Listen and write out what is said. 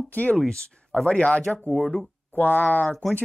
Que, Luiz? Vai variar de acordo com a quantidade.